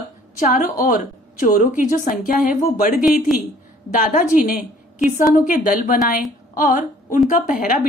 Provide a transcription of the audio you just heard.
चारों ओर चोरों की जो संख्या है वो बढ़ गई थी। दादाजी ने किसानों के दल बनाए और उनका पहरा।